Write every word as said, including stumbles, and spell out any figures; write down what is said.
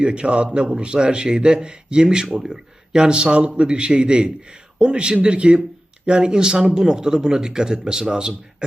Kağıt ne bulursa her şeyi de yemiş oluyor. Yani sağlıklı bir şey değil. Onun içindir ki yani insanın bu noktada buna dikkat etmesi lazım.